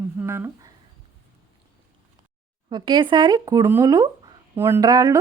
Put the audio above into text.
ఒకేసారి కుడుములు, ఉండ్రాళ్ళు.